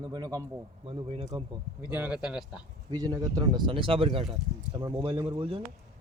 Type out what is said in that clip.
મનુભાઈનો કંપો. મનુભાઈનો કંપો. વિજયનગર ત્રણ રસ્તા. વિજયનગર ત્રણ રસ્તા અને સાબરકાંઠા. તમારો મોબાઈલ નંબર બોલજો ને.